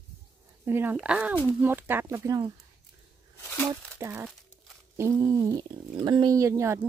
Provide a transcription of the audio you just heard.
พี่น้อง อ้าว มดกัดแล้วพี่น้อง มดกัด นี่ มันมีหยอดๆ